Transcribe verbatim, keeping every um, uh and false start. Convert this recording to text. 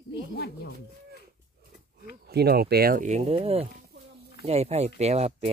พี่น้องแปลเอาเองเด้อ ยายไพ่แปลว่าแปล